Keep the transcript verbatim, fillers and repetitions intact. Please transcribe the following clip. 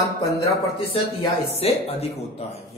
पंद्रह प्रतिशत या इससे अधिक होता है।